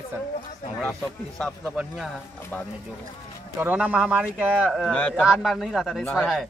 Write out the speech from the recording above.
हमरा सबके हिसाब से तो बढ़िया है, अब बाद में जो कोरोना महामारी के आन बार नहीं रहता था, इस बार है।